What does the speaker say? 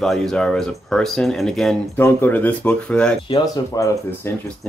Values are as a person. And again, don't go to this book for that. She also brought up this interesting